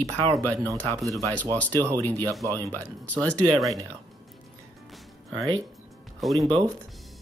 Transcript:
Power button on top of the device while still holding the up volume button. So let's do that right now. All right, holding both.